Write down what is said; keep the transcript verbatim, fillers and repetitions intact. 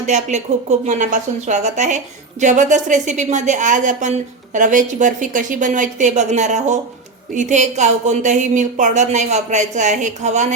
आपले खूप खूप मनापासून स्वागत आहे. जबरदस्त रेसिपीमध्ये आज आपण रव्याची बर्फी कशी बनवायची ते बघणार आहोत. इथे का कोणताही मिल्क पावडर नाही वापरायचं आहे, खवा नाही.